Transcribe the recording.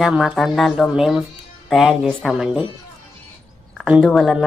మా తండాల్లో మేము తయారు చేస్తామండి. అందువలన.